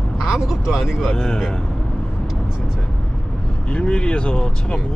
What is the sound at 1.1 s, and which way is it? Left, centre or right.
Speech, centre.